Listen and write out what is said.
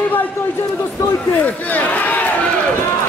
Trzymaj to, idziemy do stójki!